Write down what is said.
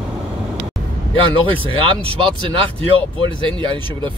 Ja, noch ist rabenschwarze Nacht hier, obwohl das Handy eigentlich schon wieder